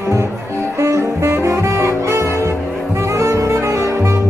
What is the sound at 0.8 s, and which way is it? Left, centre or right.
Saxophone, right.